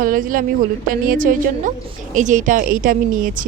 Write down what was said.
লাগছিল, আমি হলুদটা নিয়েছি ওই জন্য। এই যে এইটা আমি নিয়েছি।